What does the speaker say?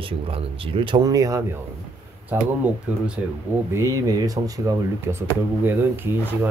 식으로 하는지를 정리하면 작은 목표를 세우고 매일매일 성취감을 느껴서 결국에는 긴 시간.